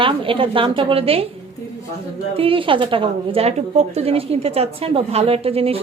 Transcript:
এটার দামটা বলে দেই, 30,000 টাকা পড়বে। যারা একটু পোক্ত জিনিস কিনতে চাচ্ছেন বা ভালো একটা জিনিস।